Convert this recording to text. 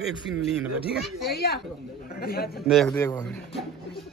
एक सीन लिए ना, ठीक है। देख देख।